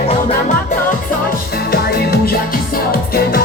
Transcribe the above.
Ona ma to coś. Daje buziaki słodkie.